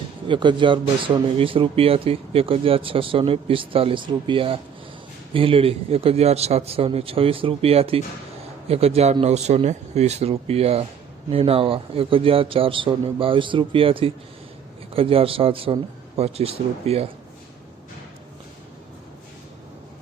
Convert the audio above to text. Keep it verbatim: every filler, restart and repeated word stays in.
એક હજાર બસો ને વીસ રૂપિયાથી એક હજાર છસો ને પિસ્તાલીસ રૂપિયા. ભીલડી એક હજાર સાતસો ને છવ્વીસ રૂપિયાથી એક હજાર નવસો ને વીસ રૂપિયા. નેનાવા એક હજાર ચારસો ને બાવીસ રૂપિયાથી એક હજાર સાતસો ને પચીસ રૂપિયા.